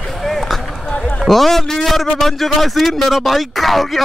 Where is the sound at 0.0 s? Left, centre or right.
Centre.